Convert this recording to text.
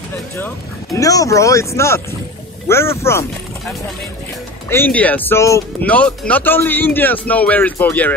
A joke? No, bro, it's not. Where are you from? I'm from India. India. So not only Indians know where is Bulgaria.